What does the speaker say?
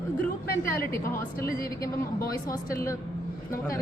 Group mentality. ഇപ്പൊ ഹോസ്റ്റലിൽ ജീവിക്കുമ്പം boys ഹോസ്റ്റലിൽ നമുക്കറിയാം.